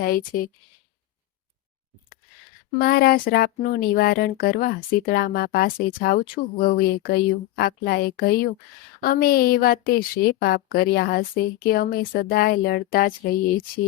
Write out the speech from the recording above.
જાય છે. મારા શ્રાપનું નિવારણ કરવા શીતળામા પાસે જાઉં છું, વહુએ કહ્યું. આખલાએ કહ્યું, અમે એવા તે શે પાપ કર્યા હશે કે અમે સદાય લડતા જ રહીએ છીએ.